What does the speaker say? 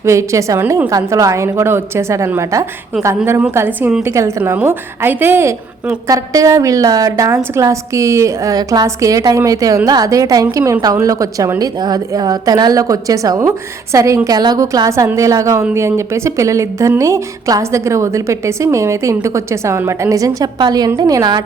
Wait చేసామండి. ఇంక అంతలో ఆయన కూడా వచ్చేసాడనమాట. ఇంక అందరము కలిసి ఇంటికి వెళ్తున్నాము. అయితే కరెక్ట్గా వీళ్ళ డాన్స్ క్లాస్కి ఏ టైం అయితే ఉందో అదే టైంకి మేము టౌన్లోకి వచ్చామండి, తెనాలిలోకి వచ్చేసాము. సరే ఇంకెలాగో క్లాస్ అందేలాగా ఉంది అని చెప్పేసి పిల్లలిద్దరినీ క్లాస్ దగ్గర వదిలిపెట్టేసి మేమైతే ఇంటికి వచ్చేసాం అనమాట. నిజం చెప్పాలి అంటే నేను ఆ